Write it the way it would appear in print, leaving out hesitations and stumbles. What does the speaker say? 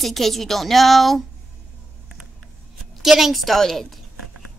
In case you don't know. Getting started.